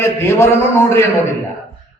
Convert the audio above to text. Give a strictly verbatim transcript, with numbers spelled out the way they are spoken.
ದೇವರನ್ನು ನೋಡ್ರಿ ಅನ್ನೋದಿಲ್ಲ.